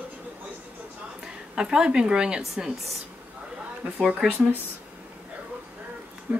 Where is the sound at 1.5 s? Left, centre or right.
Centre.